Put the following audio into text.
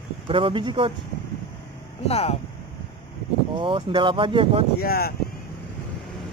Berapa biji, Coach? 6. Oh, sendal apa aja ya, Coach? Iya.